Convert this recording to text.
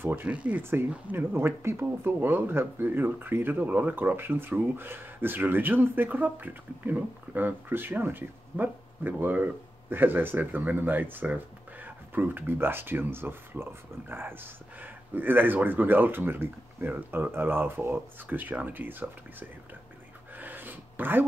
Unfortunately, it's the white people of the world have created a lot of corruption through this religion. They corrupted Christianity. But they were, as I said, the Mennonites have proved to be bastions of love, and that is what is going to ultimately allow for Christianity itself to be saved, I believe. But I